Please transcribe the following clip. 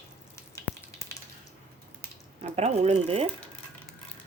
அப்புறம் உளுந்து.